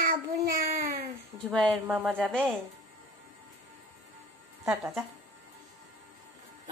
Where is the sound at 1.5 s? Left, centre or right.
Centre.